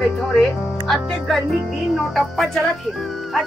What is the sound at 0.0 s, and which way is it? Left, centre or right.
Speech, centre.